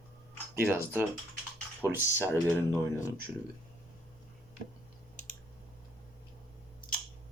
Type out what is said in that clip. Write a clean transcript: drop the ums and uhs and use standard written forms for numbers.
Biraz da polis serverinde oynayalım şöyle bir.